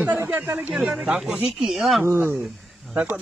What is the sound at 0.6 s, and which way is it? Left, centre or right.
Speech, right.